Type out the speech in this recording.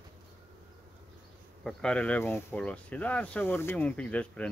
pe care le vom folosi. Dar să vorbim un pic despre